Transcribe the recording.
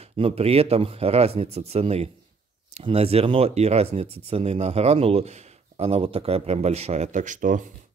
Но при этом разница цены на зерно и разница цены на гранулу, она вот такая прям большая. Так что